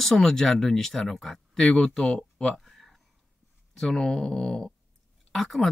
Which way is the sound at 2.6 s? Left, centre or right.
Centre.